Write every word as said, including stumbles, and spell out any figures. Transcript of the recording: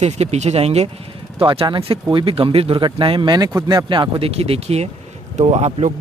इसके पीछे जाएंगे तो अचानक से कोई भी गंभीर दुर्घटनाएं मैंने खुद ने अपने आंखों देखी देखी है। तो आप लोग।